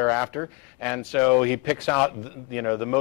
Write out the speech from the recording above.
Thereafter. And so he picks out, the most.